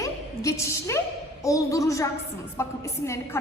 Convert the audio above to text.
Geçişli olduracaksınız. Bakın isimlerini.